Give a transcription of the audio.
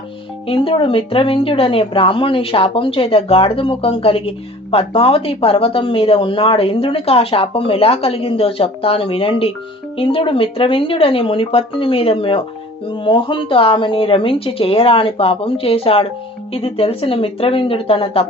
ఇంద్రుడు మిత్రవిందుడనే బ్రాహ్మణుని శాపం చేత గాడిద ముఖం కలిగి పద్మావతి పర్వతం మీద ఉన్నాడు. ఇంద్రునికి ఆ శాపం ఎలా కలిగిందో చెప్తాను వినండి. ఇంద్రుడు మిత్రవిందుడనే మునిపత్ని మీద మోహంతో ఆమెని రమించి చేయరాని పాపం చేశాడు. ఇది తెలిసిన మిత్రవిందుడు తన